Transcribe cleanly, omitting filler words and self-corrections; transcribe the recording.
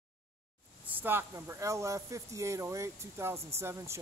Stock number LF5808, 2007.